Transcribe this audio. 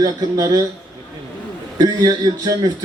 Yakınları, Ünye İlçe Müftü.